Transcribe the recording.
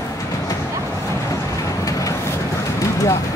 Lydia.